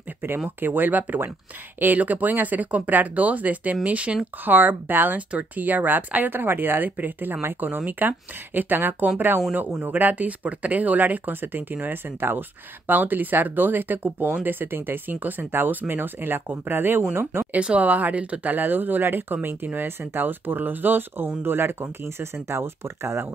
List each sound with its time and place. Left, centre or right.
0.2 s speech: right
17.6 s speech: centre; by 23.2 s right